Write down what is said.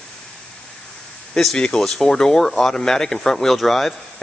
This vehicle is four-door, automatic, and front-wheel drive.